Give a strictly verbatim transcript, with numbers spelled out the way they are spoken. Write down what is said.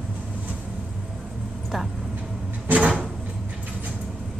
Так.